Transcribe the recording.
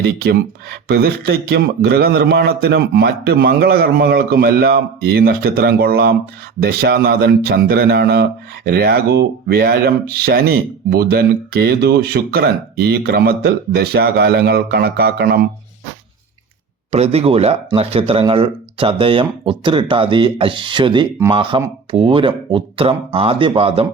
ിക്കും. പ്രതിഷ്ഠയ്ക്കും ഗൃഹനിർമ്മാണത്തിനും മറ്റ് മംഗളകർമ്മങ്ങൾക്കുമെല്ലാം ഈ നക്ഷത്രം കൊള്ളാം. ദശാനാഥൻ ചന്ദ്രനാണ്. രാഹു, വ്യാഴം, ശനി, ബുധൻ, കേതു, ശുക്രൻ ഈ ക്രമത്തിൽ ദശാകാലങ്ങൾ കണക്കാക്കണം. പ്രതികൂല നക്ഷത്രങ്ങൾ: ചതയം, ഉത്രട്ടാതി, അശ്വതി, മഹം, പൂരം, ഉത്രം ആദ്യപാദം.